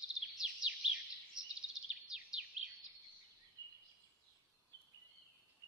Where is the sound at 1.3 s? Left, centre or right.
Centre.